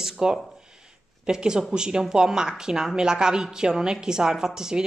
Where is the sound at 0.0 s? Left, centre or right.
Centre.